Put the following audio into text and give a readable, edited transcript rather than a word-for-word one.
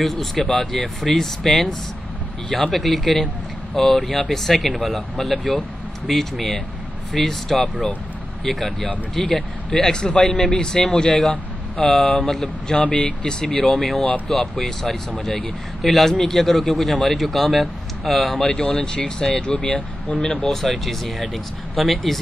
उसके बाद ये फ्रीज स्पेंस, यहाँ पे क्लिक करें और यहाँ पे सेकंड वाला, मतलब जो बीच में है, freeze top row, ये कर दिया आपने, ठीक है। तो ये एक्सेल फाइल में भी सेम हो जाएगा, मतलब जहाँ भी किसी भी रो में हो आप तो आपको ये सारी समझ आएगी। तो ये लाजमी किया करो, क्योंकि जो हमारे जो काम है, हमारी जो ऑनलाइन शीट्स हैं या जो भी हैं, उनमें ना बहुत सारी चीज़ें हैं, हेडिंग्स, तो हमें ईजी।